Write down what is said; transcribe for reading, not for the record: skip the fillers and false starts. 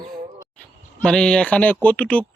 মানে এখানে কতটুক?